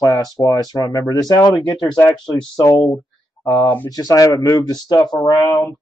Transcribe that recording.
Class-wise. Remember, this Allen Ginter's actually sold. It's just I haven't moved the stuff around.